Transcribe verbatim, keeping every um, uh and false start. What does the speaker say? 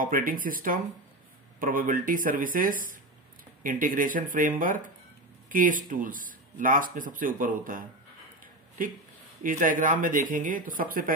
Operating system, probability services, integration framework, case tools last में सबसे ऊपर होता है। ठीक, इस डायग्राम में देखेंगे तो सबसे पहले।